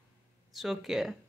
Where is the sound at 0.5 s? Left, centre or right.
Centre.